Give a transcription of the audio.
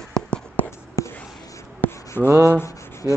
이거.